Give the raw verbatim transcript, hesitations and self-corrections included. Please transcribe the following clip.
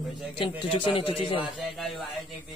Sini, duduk sini, duduk sini.